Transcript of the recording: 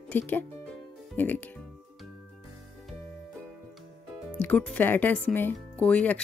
ठीक है, ये देखिए गुड फैट है इसमें, कोई।